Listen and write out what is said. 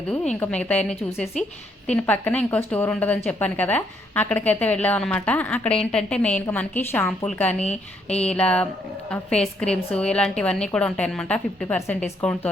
ఇంకా మిగతా అన్ని చూసేసి దీని పక్కన ఇంకో స్టోర్ ఉండదని చెప్పాను కదా, అక్కడికైతే వెళ్ళాం అనమాట. అక్కడ ఏంటంటే మెయిన్గా మనకి షాంపూలు కానీ ఇలా ఫేస్ క్రీమ్స్ ఇలాంటివన్నీ కూడా ఉంటాయన్నమాట 50% డిస్కౌంట్తో.